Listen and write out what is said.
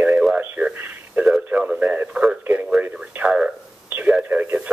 TNA last year, is I was telling them, man, if Kurt's getting ready to retire, you guys got to get